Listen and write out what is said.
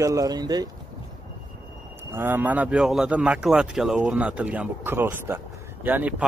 Turganlaringdek, mana bu yoqlarda накладка lar o'rnatilgan bu krossda. Ya'ni.